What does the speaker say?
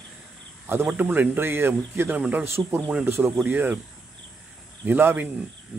அது மட்டுமல்ல, இன்றைய முக்கிய தினம் என்றால் சூப்பர் மூன் என்று சொல்லக்கூடிய நிலாவின்